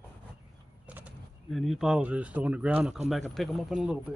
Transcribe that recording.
And these bottles are just still on the ground. I'll come back and pick them up in a little bit.